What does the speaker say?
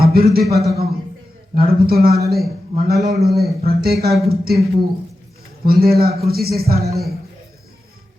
అభివృద్ధి పథకం నడుపుతున్నానని, మండలంలోనే ప్రత్యేక గుర్తింపు పొందేలా కృషి చేస్తానని.